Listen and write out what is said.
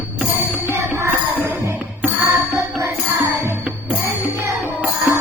धन्य भाग है आप पधारे, धन्य हुआ.